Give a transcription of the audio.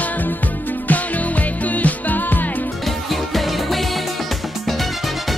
Gonna wave goodbye. If you play to win.